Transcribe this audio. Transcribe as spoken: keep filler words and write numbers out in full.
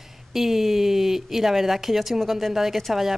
Y, y la verdad es que yo estoy muy contenta de que esta vaya.